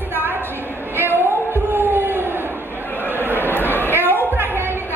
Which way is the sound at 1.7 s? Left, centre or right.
Right.